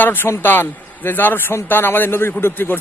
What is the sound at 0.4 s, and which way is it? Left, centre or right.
A man's voice, left.